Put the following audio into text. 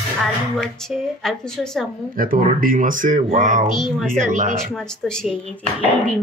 আলু আছে, আর কিছু আছে আম্মু? এত বড় ডিম আছে, ওয়াও। ডিম আছে আর ইলিশ মাছ তো সেই, এই ডিম।